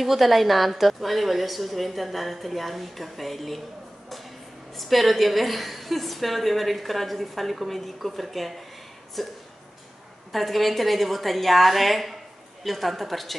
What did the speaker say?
TV da là in alto. Domani voglio assolutamente andare a tagliarmi i capelli. Spero di avere il coraggio di farli come dico, perché praticamente ne devo tagliare l'80%.